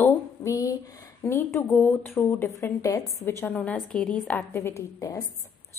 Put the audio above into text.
So we need to go through different tests which are known as caries activity tests.